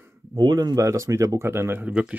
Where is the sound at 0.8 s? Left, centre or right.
Right.